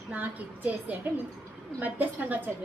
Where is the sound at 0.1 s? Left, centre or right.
Right.